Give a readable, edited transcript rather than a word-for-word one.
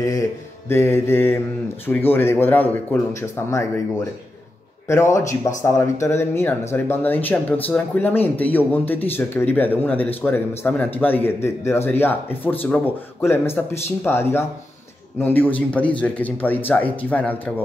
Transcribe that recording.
Su rigore di Quadrado, che quello non ci sta mai quel rigore. Però oggi bastava la vittoria del Milan, sarebbe andata in Champions tranquillamente. Io contentissimo perché, vi ripeto, è una delle squadre che mi sta meno antipatiche della Serie A e forse proprio quella che mi sta più simpatica. Non dico simpatizzo perché simpatizza e ti fai un'altra cosa.